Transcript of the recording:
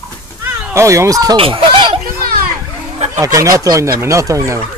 Oh, you almost killed him. Oh, come on. Okay, no throwing them. No throwing them.